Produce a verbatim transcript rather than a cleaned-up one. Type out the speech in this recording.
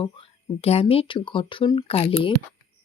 Gamete গঠনকালে।